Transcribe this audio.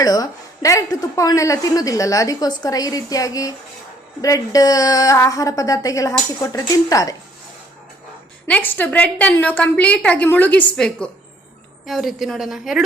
Direct ತುಪ್ಪವನ್ನೆಲ್ಲ ತಿನ್ನುವುದಿಲ್ಲಲ್ಲ, ಅದಕ್ಕೋಸ್ಕರ ಈ ರೀತಿಯಾಗಿ ಬ್ರೆಡ್ ಆಹಾರ ಪದಾರ್ಥಕ್ಕೆಲ್ಲ ಹಾಕಿ ಕೊಟ್ಟರೆ ತಿಂತಾರೆ. ನೆಕ್ಸ್ಟ್ ಬ್ರೆಡ್ ಅನ್ನು ಕಂಪ್ಲೀಟ್ ಆಗಿ ಮುಳುಗಿಸ್ಬೇಕು. ಯಾವ ರೀತಿ ನೋಡೋಣ. ಎರಡು.